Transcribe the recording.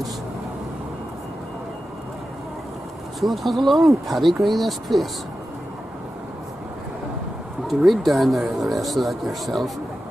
So it has a long pedigree, this place. You can read down there the rest of that yourself.